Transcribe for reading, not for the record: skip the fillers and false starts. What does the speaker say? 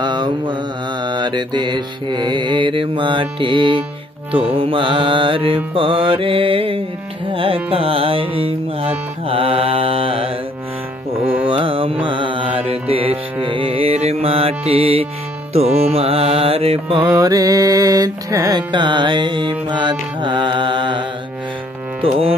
আমার দেশের মাটি তোমার পরে ঠেকায় মাথা। ও আমার দেশের মাটি তোমার পরে ঠেকায় মাথা।